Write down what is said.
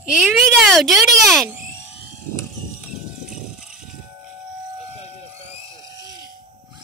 Here we go. Do it again. I just gotta get a faster speed.